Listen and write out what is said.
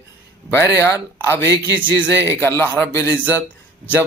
बहरहाल अब एक ही चीज़ है, एक अल्लाह रब्बुल इज़्ज़त जब।